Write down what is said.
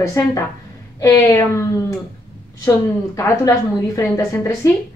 Presenta. Son carátulas muy diferentes entre sí.